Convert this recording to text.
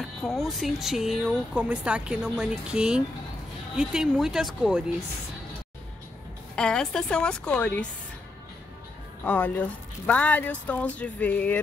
Com o cintinho, como está aqui no manequim. E tem muitas cores. Estas são as cores. Olha, vários tons de verde.